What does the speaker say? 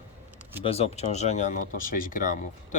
Bez obciążenia no to 6 gramów.